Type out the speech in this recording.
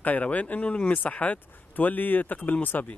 قيروان انه المصحات تولي تقبل المصابين.